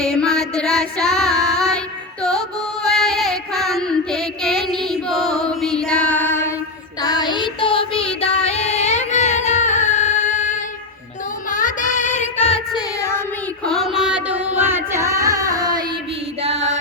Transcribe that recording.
মাদ্রাসায়, তবু এখান থেকে নিব বিদায়। তাই তো বিদায়ে বেলায় তোমাদের কাছে আমি ক্ষমা দোয়া চাই। বিদায়।